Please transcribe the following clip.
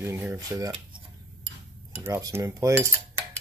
You didn't hear him say that. He drops them in place.